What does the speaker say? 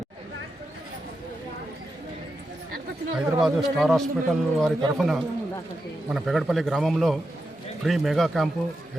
Hyderabad star hospital వారి తరఫున మన పెగడపల్లి గ్రామంలో free mega camp.